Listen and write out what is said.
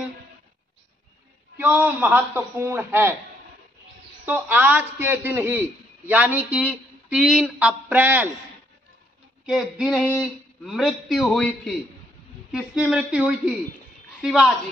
क्यों महत्वपूर्ण है? तो आज के दिन ही यानी कि 3 अप्रैल के दिन ही मृत्यु हुई थी। किसकी मृत्यु हुई थी? शिवाजी।